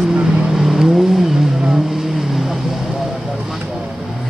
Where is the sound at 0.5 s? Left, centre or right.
Centre.